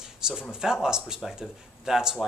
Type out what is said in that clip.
So from a fat loss perspective, that's why.